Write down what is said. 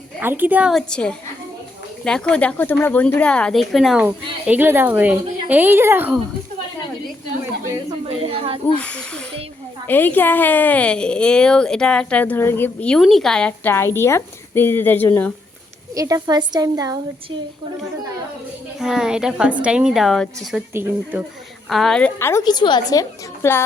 আর কি দেওয়া হচ্ছে? দেখো দেখো তোমরা বন্ধুরা, দেখবে নাও, এগুলো দেওয়া হবে। এই যে দেখো, উফ, এই ক্যা হ্যাঁ, এটা একটা ধরো ইউনিক আর একটা আইডিয়া দিদিদের জন্য। এটা ফার্স্ট টাইম দেওয়া হচ্ছে, কোনোবারও দেওয়া হ্যাঁ, এটা ফার্স্ট টাইমই দেওয়া হচ্ছে সত্যি কিন্তু। আর আরও কিছু আছে।